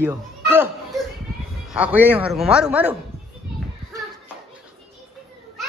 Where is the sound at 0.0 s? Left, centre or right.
Centre.